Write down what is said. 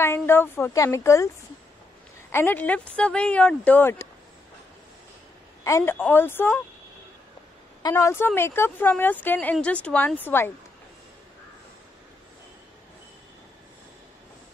Kind of chemicals, and it lifts away your dirt and also makeup from your skin in just one swipe.